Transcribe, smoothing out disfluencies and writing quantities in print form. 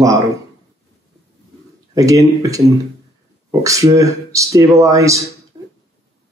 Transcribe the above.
Lateral. Again, we can walk through, stabilise.